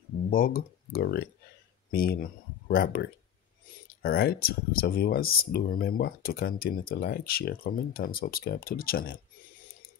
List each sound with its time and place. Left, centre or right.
0.3 s speech: left